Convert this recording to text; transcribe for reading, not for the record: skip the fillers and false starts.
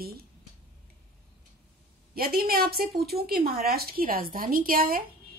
यदि मैं आपसे पूछूं कि महाराष्ट्र की राजधानी क्या है?